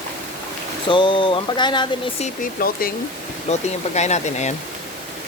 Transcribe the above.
So, ang pagkain natin is CP, floating. Floating yung pagkain natin, ayan.